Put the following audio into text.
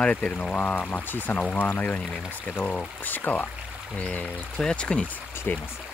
れているのは、小さな小川のように見えますけど、串川、戸谷地区に来ています。